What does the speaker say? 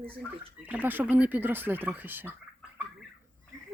Треба, щоб вони підросли трохи ще.